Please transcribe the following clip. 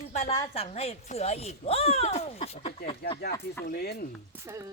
ปลาร้าสั่งให้เสืออีกว้าว ก็ไปแจกญาติญาติๆที่สุรินทร์ เออ